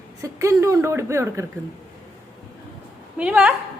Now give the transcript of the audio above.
Second കൊണ്ട് ഓടിപ്പോയി അവിടെ കിടക്കുന്നു. മിനിമ.